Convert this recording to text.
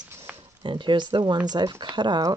And here's the ones I've cut out.